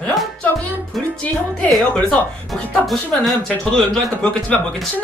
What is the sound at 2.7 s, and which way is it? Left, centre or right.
Speech, centre.